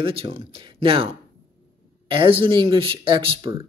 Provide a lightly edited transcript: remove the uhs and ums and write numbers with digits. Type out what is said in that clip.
It to him. Now, as an English expert,